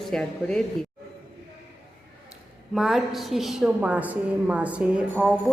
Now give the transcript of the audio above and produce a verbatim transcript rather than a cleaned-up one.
Share করে দিও। মার্গশীর্ষ মাসে মাসে অব।